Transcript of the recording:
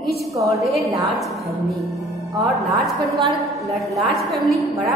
Is called a large family. और large परिवार, large family, बड़ा।